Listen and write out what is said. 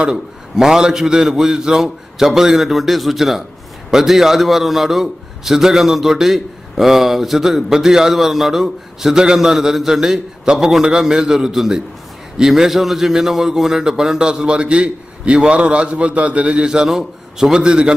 నాడు మహాలక్ష్మీదేవిని పూజించడం చెప్పదగినటువంటి సూచన. ప్రతి ఆదివారం నాడు సిద్ధగంధంతో ప్రతి ఆదివారం నాడు సిద్ధగంధాన్ని ధరించండి, తప్పకుండా మేలు జరుగుతుంది. ఈ మేషం నుంచి మీనం వరకు ఉన్నటువంటి 12 రాసుల వారికి ఈ వారం రాశి ఫలితాలు తెలియజేశాను. శుభతిథి.